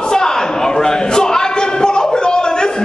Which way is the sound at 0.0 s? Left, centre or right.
Left.